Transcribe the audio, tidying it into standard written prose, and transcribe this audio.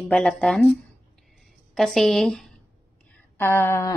Balatan. Kasi,